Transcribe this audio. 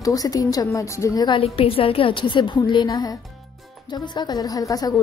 2 से 3 चम्मच ginger garlic paste डाल के अच्छे से भून लेना है। जब इसका कलर हल्का सा।